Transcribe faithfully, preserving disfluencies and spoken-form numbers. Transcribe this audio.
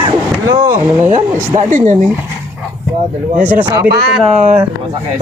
Hello. Ano na yan? Isda din yan eh. Yan sinasabi dito na.